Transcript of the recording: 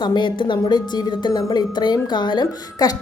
സമയത്ത് നമ്മുടെ ജീവിതത്തിൽ നമ്മൾ ഇത്രയും കാലം.